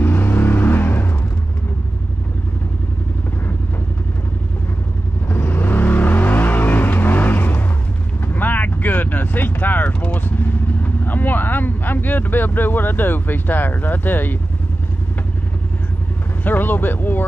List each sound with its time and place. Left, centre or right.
0.0 s vehicle: left
5.3 s vehicle: left
16.4 s speech: left